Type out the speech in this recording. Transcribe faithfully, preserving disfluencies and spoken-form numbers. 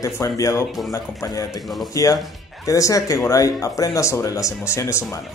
Fue enviado por una compañía de tecnología que desea que Gorai aprenda sobre las emociones humanas.